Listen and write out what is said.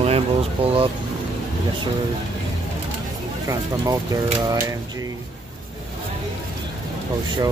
Lambos pull up. I guess they're trying to promote their IMG post show.